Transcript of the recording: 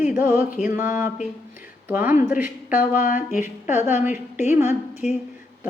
He നാപി ത്വാം ദൃഷ്ടവാൻ ഇഷ്ടദമിഷ്ടിമധ്യേ.